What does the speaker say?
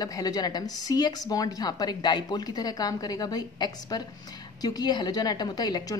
Halogen atom, CX bond यहाँ पर एक डाइपोल की तरह काम करेगा भाई X पर, क्योंकि ये हेलोजन एटम होता है, इलेक्ट्रॉन।